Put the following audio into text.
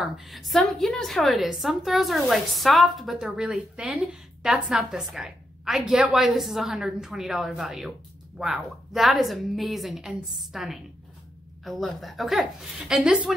Some, you know how it is. Some throws are like soft, but they're really thin. That's not this guy. I get why this is $120 value. Wow, that is amazing and stunning. I love that. Okay, and this one